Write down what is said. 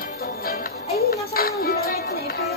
Ay, nasaan yung ginamit na ito?